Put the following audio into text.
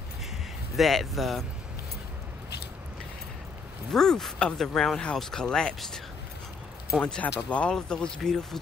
That the roof of the roundhouse collapsed on top of all of those beautiful